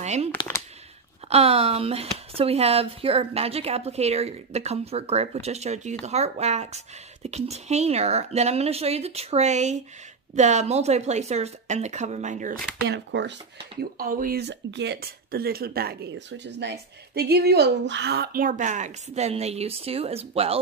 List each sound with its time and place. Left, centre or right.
0.0 s a sound: right
1.3 s speech: right
12.8 s speech: right